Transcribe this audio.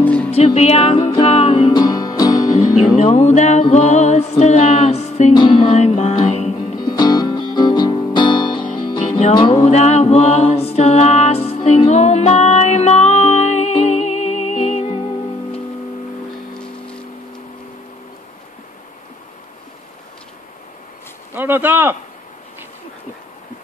To be unkind. You know that was the last thing on my mind. You know that was the last thing on my mind. Nú er tað!